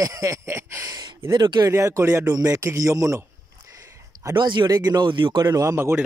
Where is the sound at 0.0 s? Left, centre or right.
Right.